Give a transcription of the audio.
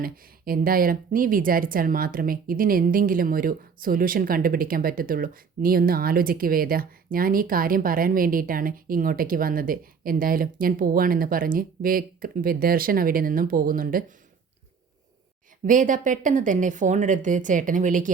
എന്തായാലും നീ വിചാരിച്ചാൽ മാത്രമേ ഇതിനെന്തെങ്കിലും ഒരു സൊല്യൂഷൻ കണ്ടുപിടിക്കാൻ പറ്റത്തുള്ളൂ. നീ ഒന്ന് ആലോചിക്ക് വേദ. ഞാൻ ഈ കാര്യം പറയാൻ വേണ്ടിയിട്ടാണ് ഇങ്ങോട്ടേക്ക് വന്നത്. എന്തായാലും ഞാൻ പോവാണെന്ന് പറഞ്ഞ് ദർശൻ അവിടെ നിന്നും പോകുന്നുണ്ട്. വേദ പെട്ടെന്ന് തന്നെ ഫോണെടുത്ത് ചേട്ടനെ വിളിക്കുക.